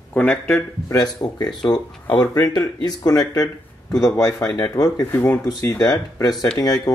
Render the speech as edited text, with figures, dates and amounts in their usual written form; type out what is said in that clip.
Connected, press OK. So our printer is connected to the Wi-Fi network. If you want to see that, press setting icon.